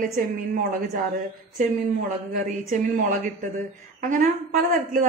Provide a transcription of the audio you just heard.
ചെമ്മീൻ മുളക് ചാറ്, ചെമ്മീൻ മുളക് കറി, ചെമ്മീൻ മുളകിട്ടത്, അങ്ങനെ പലതരത്തിൽ.